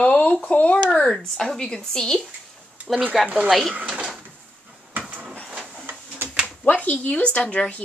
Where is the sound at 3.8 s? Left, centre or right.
Right.